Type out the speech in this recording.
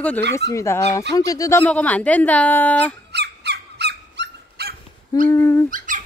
놀겠습니다. 상추 뜯어 먹으면 안 된다.